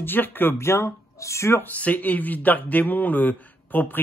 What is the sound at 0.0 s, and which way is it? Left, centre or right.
Speech, left.